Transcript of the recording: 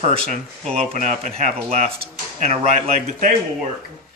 Person will open up and have a left and a right leg that they will work.